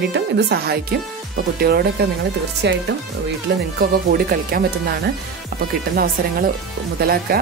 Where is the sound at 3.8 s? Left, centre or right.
Right.